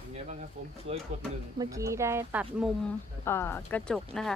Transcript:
เป็นไงบ้างครับผมสวยกดหนึ่ง เมื่อกี้ได้ตัดมุมกระจกนะคะ